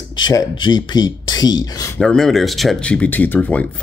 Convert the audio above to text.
ChatGPT. Now remember, there's ChatGPT 3.5.